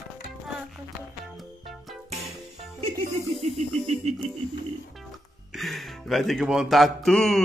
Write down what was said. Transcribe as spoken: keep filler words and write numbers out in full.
Vai ter que montar tudo.